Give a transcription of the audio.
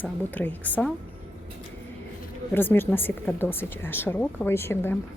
Або 3 ікса. Розмірна сітка досить широка в H&M.